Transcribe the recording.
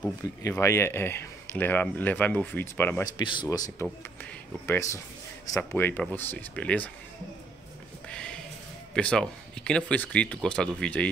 Vai levar meus vídeos para mais pessoas. Então eu peço esse apoio aí para vocês, beleza? Pessoal, e quem não for inscrito, gostar do vídeo aí,